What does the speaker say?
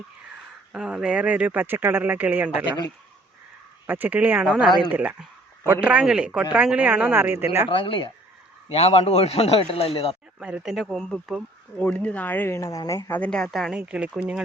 വേറെ ഒരു പച്ച കളറിലെ കിളിയുണ്ടല്ലോ, പച്ചക്കിളിയാണോന്ന് അറിയത്തില്ല. കൊട്രാങ്കിളിയാണോന്ന് അറിയത്തില്ല. കൊട്രാങ്കിളിയാ. ഞാൻ പണ്ട് പോയിട്ടുണ്ടായിട്ടുള്ളല്ലേ. മരത്തിന്റെ കൊമ്പ് ഇപ്പം ഒടിഞ്ഞ് താഴെ വീണതാണ്. അതിന്റെ അകത്താണ് ഈ കിളിക്കുഞ്ഞുങ്ങൾ.